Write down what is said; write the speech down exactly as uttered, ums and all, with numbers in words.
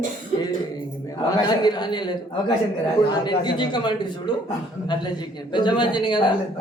ఏ- మా దానికి రానేలేదు. అవకాశం ఇప్పుడు నేను జీకమంటే చూడు, అట్లా జీకాను. పెద్ద మనిషిని కదా.